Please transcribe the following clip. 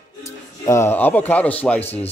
Avocado slices.